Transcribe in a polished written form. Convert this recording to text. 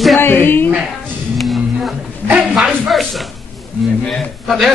Match. And vice versa. But there's